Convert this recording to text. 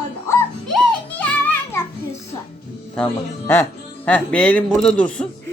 O bir elini yalan yapıyorsun. Tamam. Heh. Heh, bir elim burada dursun.